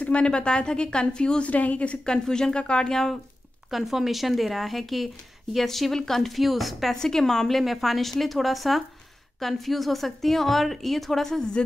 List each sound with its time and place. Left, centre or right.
0.0 s a woman's voice: left
1.5 s a woman's voice: left
2.0 s a woman's voice: centre
3.7 s a woman's voice: centre
7.0 s a woman's voice: centre